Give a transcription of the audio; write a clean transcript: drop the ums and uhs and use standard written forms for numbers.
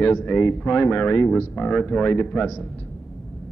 Is a primary respiratory depressant.